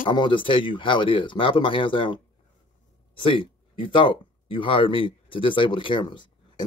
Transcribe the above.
I'm going to just tell you how it is. May I put my hands down? See, you thought you hired me to disable the cameras. And